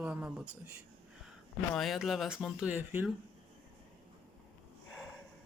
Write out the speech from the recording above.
Albo coś. No a ja dla was montuję film.